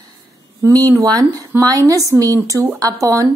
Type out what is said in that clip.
Mean 1 minus mean 2 upon